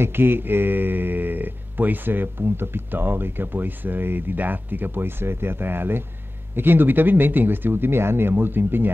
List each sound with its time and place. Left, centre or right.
0.0 s speech: right